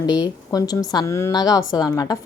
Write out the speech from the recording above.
కొంచెం సన్నగా వస్తుంది అనమాట.